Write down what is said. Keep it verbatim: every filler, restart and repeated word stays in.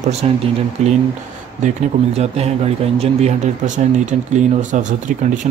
Percent neat and clean देखने को मिल जाते हैं। गाड़ी का इंजन भी hundred percent neat and clean और साफ़ सुथरी कंडीशन।